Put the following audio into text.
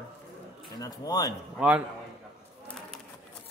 And that's one. One.